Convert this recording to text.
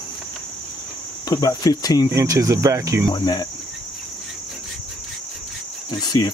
Put about 15 inches of vacuum on that and see if